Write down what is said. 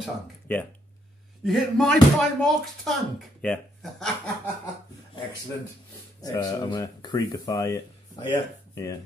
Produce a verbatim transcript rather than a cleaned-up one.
Tank? Yeah. You hit my Primarch's tank? Yeah. Excellent. So Excellent. I'm going to Kriegify it. Oh, yeah? Yeah.